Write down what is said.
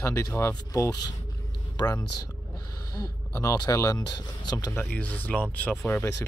Handy to have both brands, an Autel and something that uses launch software basically.